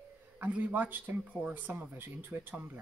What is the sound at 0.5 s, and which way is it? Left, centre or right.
Speech, right.